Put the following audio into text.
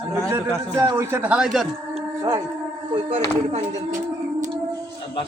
ওই সাইড হালাই দেন। ভাই, ওই করে পানি দেন তো।